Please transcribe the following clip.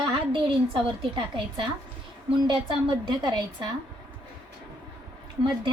हा 1.5 इंचावरती टाकायचा. मुंड्याचा मध्य करायचा. मध्य.